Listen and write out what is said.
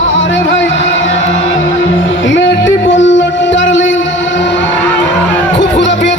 আরে ভাই, মেয়েটি বলল, ডার্লিং, খুব ক্ষুধা।